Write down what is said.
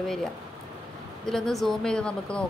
വരിക. ഇതിലൊന്ന് സൂം ചെയ്ത് നമുക്ക് നോക്കാം.